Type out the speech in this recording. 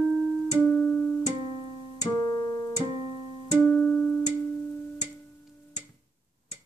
(no speech)